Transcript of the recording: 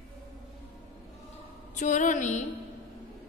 ચોરોની.